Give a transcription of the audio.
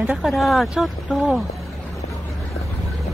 だから、ちょっと、